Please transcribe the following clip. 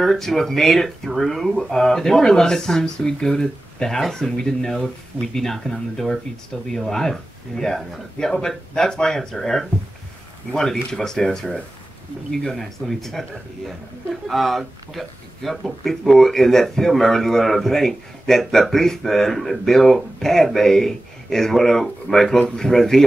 To have made it through. There were a lot of times we'd go to the house and we didn't know if we'd be knocking on the door if you'd still be alive. Yeah. Yeah, oh, but that's my answer, Aaron. You wanted each of us to answer it. You go next. Let me think. Yeah. A couple people in that film I really want to thank that the policeman, Bill Pave, is one of my closest friends. He